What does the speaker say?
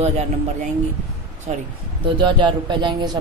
2000 number जाएंगे, sorry 2-2 हजार रुपये जाएंगे सब।